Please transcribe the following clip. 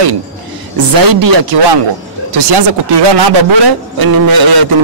Zaidi ya kiwango. Tusianze kupigana hapa bure.